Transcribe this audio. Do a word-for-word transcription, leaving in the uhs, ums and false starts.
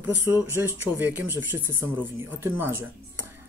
Po prostu, że jest człowiekiem, że wszyscy są równi. O tym marzę.